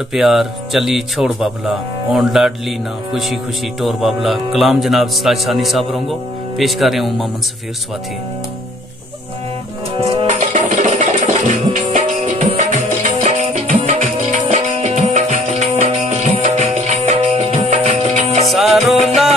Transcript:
प्यार चली छोड़ बाबला, ओन लाडली ना खुशी खुशी टोर बाबला। कलाम जनाब सराज सानी साहब रंगो पेश कर रहे हूँ मोहम्मद सफीर स्वाथी। सारो।